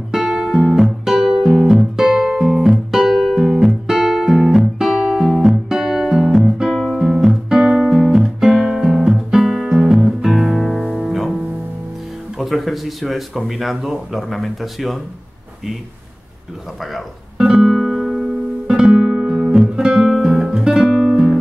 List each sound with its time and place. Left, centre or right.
0.1 s guitar: centre
3.4 s music: centre
12.4 s speech: centre
16.9 s guitar: centre
20.9 s guitar: centre